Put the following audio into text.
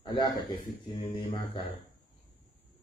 Ala ka kɛ fitinin ma kara.